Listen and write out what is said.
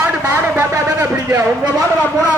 மாடு பார்த்தா தானே பிடிக்கும். உங்க மாடு நான் மூணாவது.